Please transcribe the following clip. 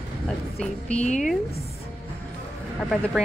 Let's see, these are by the brand